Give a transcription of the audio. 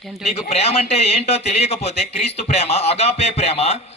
నీకు ప్రేమ అంటే ఏంటో తెలియకపోతే, క్రీస్తు ప్రేమ, అగాపే ప్రేమ.